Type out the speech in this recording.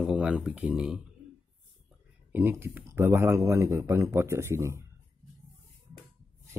Lengkungan begini, ini di bawah lengkungan itu paling pojok sini.